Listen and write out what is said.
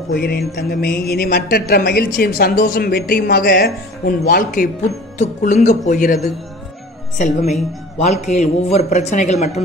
போகிறேன் தங்கமே. இனி மற்றற்ற மகிழ்ச்சியும் சந்தோஷம் வெற்றியுமாக உன் வாழ்க்கை புத்து குலுங்க போகிறது. செல்வமே, வாழ்க்கையில் ஒவ்வொரு பிரச்சனைகள் மற்றும்